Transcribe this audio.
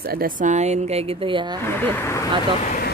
Ada sign kayak gitu ya. Ini dia. Atau.